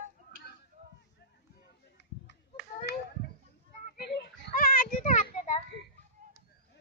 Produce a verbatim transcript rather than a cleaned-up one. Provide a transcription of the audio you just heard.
জুতো হাতে দাও।